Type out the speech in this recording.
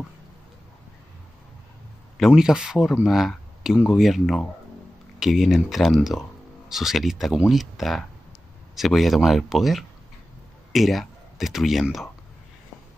La única forma que un gobierno que viene entrando socialista comunista se podía tomar el poder era destruyendo.